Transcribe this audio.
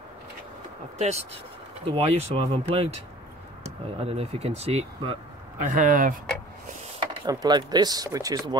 I've tested the wire, so I've unplugged. I don't know if you can see, but I have unplugged this, which is the one.